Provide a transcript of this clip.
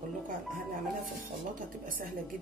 أقول لكم هنعملها في الخلاط هتبقى سهلة جدا.